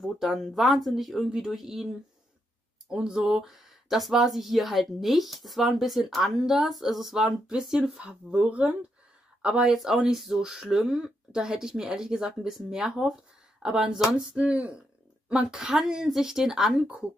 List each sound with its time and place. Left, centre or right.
0.0 s speech: centre
2.9 s speech: centre